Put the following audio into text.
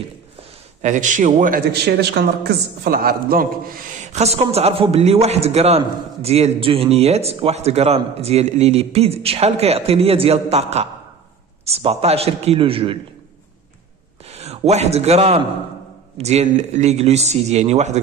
هذاك الشيء هو هذاك الشيء علاش كنركز في العرض. Donc خاصكم تعرفوا باللي 1 غرام ديال الدهنيات، 1 غرام ديال les lipides، شحال كيعطي ليا ديال الطاقة؟ 17 كيلو جول. 1 غرام ديال les glucides، يعني 1.